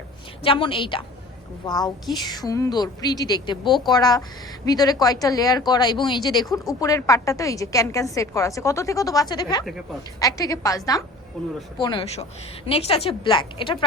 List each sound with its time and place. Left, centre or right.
0.4 s a woman's voice: centre
9.6 s speech: centre
10.2 s a woman's voice: centre
11.4 s speech: centre
11.8 s a woman's voice: centre